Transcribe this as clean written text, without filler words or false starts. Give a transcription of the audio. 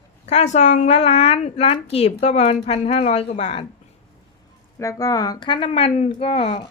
ค่าซองละล้านล้านกีบก็ประมาณ1,500กว่าบาท แล้วก็ค่าน้ำมันก็